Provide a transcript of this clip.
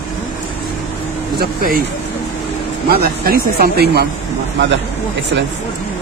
Mother, can you say something, ma'am? Mother, Excellence.